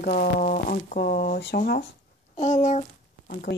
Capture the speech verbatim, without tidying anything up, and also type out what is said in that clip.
Go Uncle Shong house? No. Uncle.